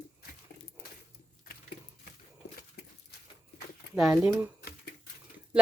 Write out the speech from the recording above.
Lalim.